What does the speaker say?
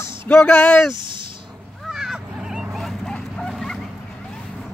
Go guys.